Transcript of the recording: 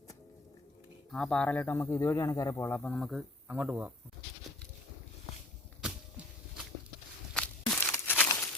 ആ പാറയിലോട്ട് നമുക്ക് ഇതുവഴിയാണ് കയറി പോകാം. അപ്പോൾ നമുക്ക് അങ്ങോട്ട് പോകാം.